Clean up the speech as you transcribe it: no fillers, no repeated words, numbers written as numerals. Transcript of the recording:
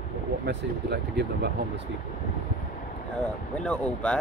What message would you like to give them about homeless people? We're not all bad.